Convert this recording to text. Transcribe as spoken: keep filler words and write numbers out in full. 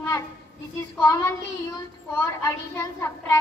Math. This is commonly used for addition, subtraction.